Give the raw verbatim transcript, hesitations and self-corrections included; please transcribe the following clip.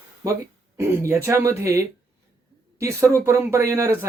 मग याच्यामध्ये ती सर्व परंपरा येणारच.